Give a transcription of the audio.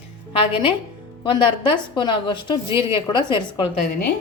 ಹಾಗೆಯೇ ಒಂದು ಅರ್ಧ ಸ್ಪೂನ್ ಆಗುವಷ್ಟು ಜೀರಿಗೆ ಕೂಡ ಸೇರಿಸ್ಕೊಳ್ತಾ ಇದ್ದೀನಿ.